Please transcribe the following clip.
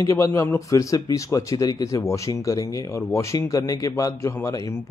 के बाद में हम लोग फिर से पीस को अच्छी तरीके से वॉशिंग करेंगे और वॉशिंग करने के बाद जो हमारा।